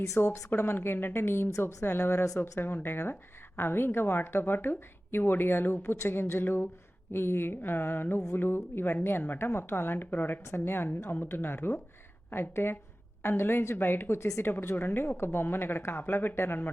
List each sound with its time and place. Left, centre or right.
0.0 s speech: left
0.5 s speech: left
14.5 s speech: left